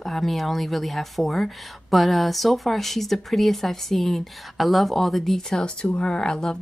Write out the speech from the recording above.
I mean, I only really have four, but so far she's the prettiest I've seen. I love all the details to her. I love